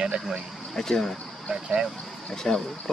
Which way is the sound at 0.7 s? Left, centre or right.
Centre.